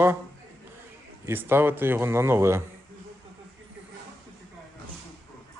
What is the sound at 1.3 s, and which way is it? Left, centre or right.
A man's voice, centre.